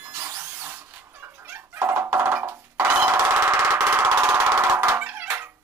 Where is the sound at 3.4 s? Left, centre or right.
Right.